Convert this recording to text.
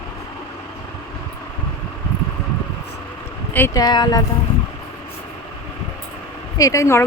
এইটা আলাদা, এটাই নরম।